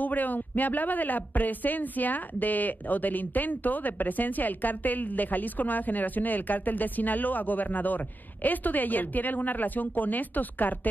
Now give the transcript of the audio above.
Me hablaba de la presencia o del intento de presencia del cártel de Jalisco Nueva Generación y del cártel de Sinaloa, gobernador. ¿Esto de ayer tiene alguna relación con estos cárteles?